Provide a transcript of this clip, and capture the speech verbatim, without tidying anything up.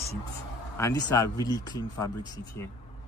Seats, and these are really clean fabric seats here.